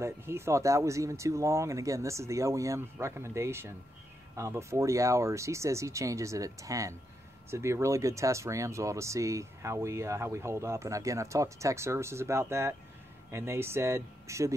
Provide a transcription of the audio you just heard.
But he thought that was even too long. And again, this is the OEM recommendation, but 40 hours. He says he changes it at 10. So it'd be a really good test for Amsoil to see how we hold up. And again, I've talked to Tech Services about that, and they said should be